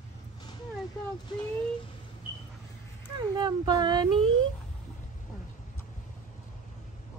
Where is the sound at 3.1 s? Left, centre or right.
Centre.